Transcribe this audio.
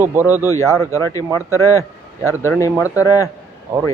ಬರೋದು, ಯಾರು ಗಲಾಟೆ ಮಾಡ್ತಾರೆ, ಯಾರು ಧರಣಿ ಮಾಡ್ತಾರೆ ಅವರು.